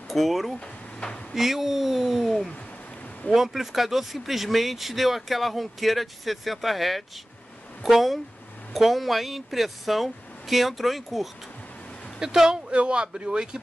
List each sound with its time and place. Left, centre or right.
0.1 s speech: centre
12.2 s speech: centre